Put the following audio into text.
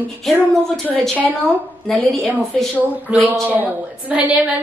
Head on over to her channel, Naledi M Official. Great channel. It's my name.